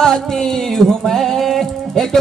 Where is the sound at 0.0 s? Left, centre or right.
Centre.